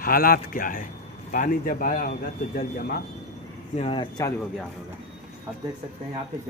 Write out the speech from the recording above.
हालात क्या है। पानी जब आया होगा तो जल जमा चालू हो गया होगा। आप देख सकते हैं यहाँ पे।